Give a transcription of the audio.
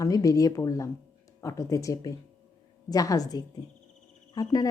আমি বেরিয়ে পড়লাম অটোতে চেপে জাহাজ দেখতে। আপনারা।